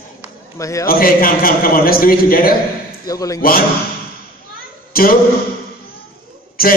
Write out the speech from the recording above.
Okay, come, come, come on. Let's do it together. One, two.